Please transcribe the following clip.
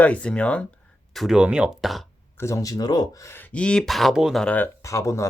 있으면 두려움이 없다. 그 정신으로 이 바보 나라.